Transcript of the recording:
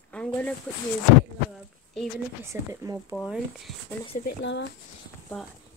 I'm going to put you a bit lower, even if it's a bit more boring when it's a bit lower, but.